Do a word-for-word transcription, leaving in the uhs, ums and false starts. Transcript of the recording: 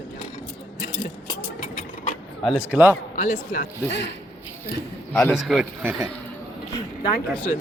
Alles klar? Alles klar. Alles gut. Dankeschön.